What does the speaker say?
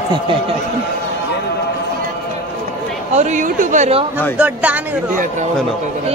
ಅವರು ಯೂಟ್ಯೂಬರು, ದೊಡ್ಡ.